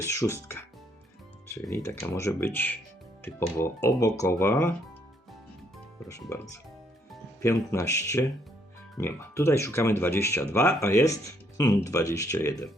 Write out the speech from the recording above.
Szóstka, czyli taka może być typowo obokowa. Proszę bardzo. 15 nie ma. Tutaj szukamy 22, a jest 21.